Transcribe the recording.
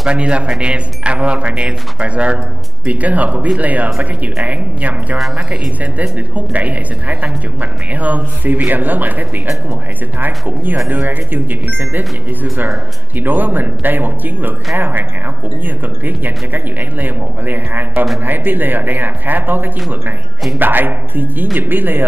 Vanilla Finance, Avalon Finance và Yearn. Việc kết hợp của Bitlayer với các dự án nhằm cho ra mắt các incentive để thúc đẩy hệ sinh thái tăng trưởng mạnh mẽ hơn, thì việc lớn mạnh các tiện ích của một hệ sinh thái cũng như là đưa ra các chương trình incentive dành cho user thì đối với mình đây là một chiến lược khá là hoàn hảo cũng như là cần thiết dành cho các dự án Layer 1 và Layer 2. Và mình thấy Bitlayer đang làm khá tốt các chiến lược này. Hiện tại thì chiến dịch Bitlayer.